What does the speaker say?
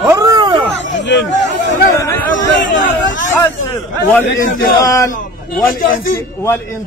والانتقال.